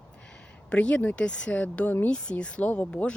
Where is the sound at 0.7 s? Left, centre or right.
Centre.